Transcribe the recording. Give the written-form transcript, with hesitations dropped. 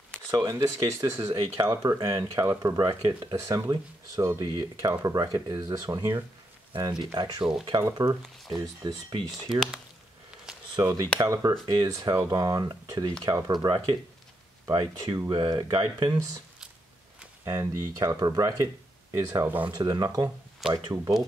So in this case, this is a caliper and caliper bracket assembly. So the caliper bracket is this one here, and the actual caliper is this piece here. So the caliper is held on to the caliper bracket by two guide pins, and the caliper bracket is held on to the knuckle by two bolts.